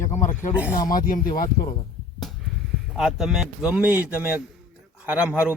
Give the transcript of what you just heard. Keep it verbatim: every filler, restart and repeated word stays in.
એક અમારા ખેડૂતના માધ્યમથી વાત કરો તમે. આ તમે ગમે ઈ તમે હારામાં હારું.